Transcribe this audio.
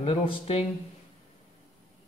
Little sting.